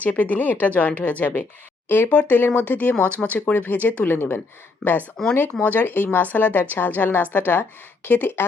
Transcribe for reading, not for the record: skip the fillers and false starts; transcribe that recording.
চেপে দিলে এটা জয়েন্ট হয়ে যাবে। এরপর তেলের মধ্যে দিয়ে মচমচে করে ভেজে তুলে নেবেন। ব্যাস, অনেক মজার এই মাসালাদার ঝাল ঝাল নাস্তাটা খেতে।